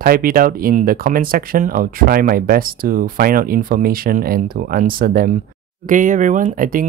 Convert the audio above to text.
Type it out in the comment section. I'll try my best to find out information and to answer them. Okay everyone, I think